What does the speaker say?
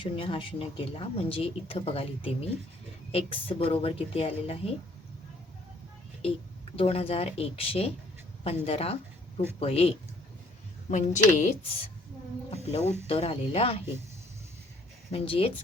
शून्य हा शून्य गेला, म्हणजे इथं बघा लिहिते मी, एक्स बरोबर किती आलेलं आहे? 2115 रुपये. म्हणजेच आपलं उत्तर आलेलं आहे. म्हणजेच.